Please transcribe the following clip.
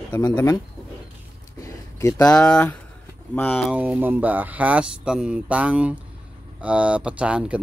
Teman-teman, kita mau membahas tentang pecahan.